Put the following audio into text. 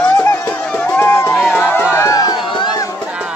सब लोग है यहाँ पर।